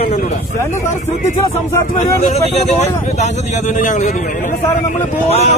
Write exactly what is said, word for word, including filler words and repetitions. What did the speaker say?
Sir ശ്രദ്ധിച്ചില്ല, സംസാരിച്ച് വരുവായിരുന്നു. താൻ ശ്രദ്ധിക്കാതെ പിന്നെ ഞങ്ങൾ ശ്രദ്ധിക്കണം. അല്ല സാറേ, നമ്മൾ ബോർഡ്.